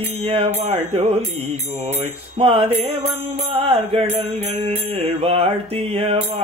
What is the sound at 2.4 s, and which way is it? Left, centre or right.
Music, right.